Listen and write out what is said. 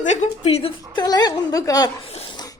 দেখুন ফ্রিজের তলায় অন্ধকার।